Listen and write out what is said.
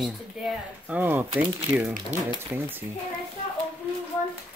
To Dad. Oh, thank you. Ooh, that's fancy. Can I start opening one?